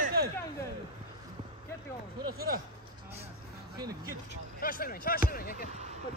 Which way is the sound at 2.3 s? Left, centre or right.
Right.